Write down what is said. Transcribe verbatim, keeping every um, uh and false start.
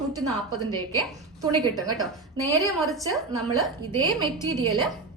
നൂറ്റി നാൽപ്പതിന്റെയൊക്കെ തുണി കിട്ടും കേട്ടോ. നേരെ മറിച്ച് നമ്മൾ ഇതേ മെറ്റീരിയൽ.